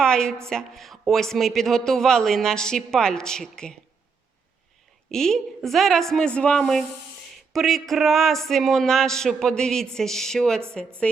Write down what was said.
Ось ми підготували наші пальчики. І зараз ми з вами прикрасимо нашу, подивіться, що це. Це